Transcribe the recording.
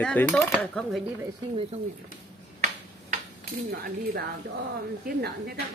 Nó tốt rồi, không phải đi vệ sinh rồi không. Nhưng mà đi vào chỗ kiếm lợn thế các.